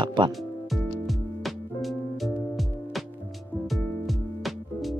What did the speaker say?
8.